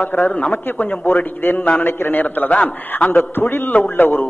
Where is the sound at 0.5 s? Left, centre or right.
Left.